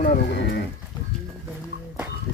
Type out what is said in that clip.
रोक।